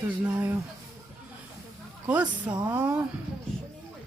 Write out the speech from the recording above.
Знаю. Коса.